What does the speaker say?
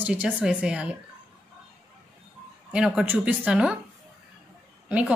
Stitches వేసేయాలి. నేను ఒకటి చూపిస్తాను మీకు.